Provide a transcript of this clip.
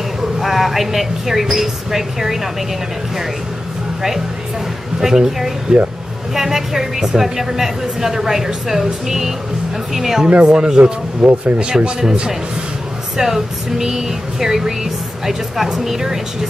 I met Carrie Reese, right? Carrie, not Megan, I met Carrie, right? Did I meet Carrie? Yeah. Okay, I met Carrie Reese, who I've never met, who is another writer. So to me, I'm female. You met one of the world famous Reese twins. I met one of the twins. So to me, Carrie Reese, I just got to meet her, and she just